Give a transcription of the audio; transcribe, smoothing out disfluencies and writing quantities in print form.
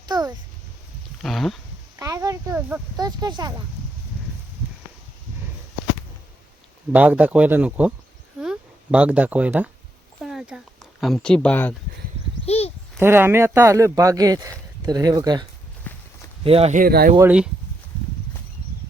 बघतोस? हा. काय करतोस? बघतोस कशाला? बाग दाखवायला नको. हं? बाग दाखवायला. कोणाचा? आमची बाग. ही. तर आम्ही आता आलोय बागेत. तर हे बघा, हे आहे रायवळी.